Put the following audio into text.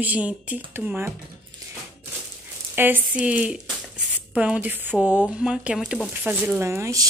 Gente, tomate. Esse pão de forma, que é muito bom pra fazer lanche.